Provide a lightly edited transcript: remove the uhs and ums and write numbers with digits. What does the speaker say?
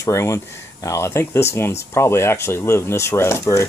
Raspberry one. Now I think this one's probably actually lived in this raspberry.